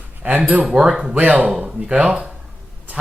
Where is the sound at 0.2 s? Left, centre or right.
Right.